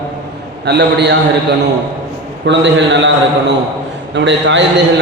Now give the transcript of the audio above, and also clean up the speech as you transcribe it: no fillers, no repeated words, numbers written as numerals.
நல்லபடியாக இருக்கணும், குழந்தைகள் நல்லா இருக்கணும், நம்முடைய தாய்ந்தைகள்.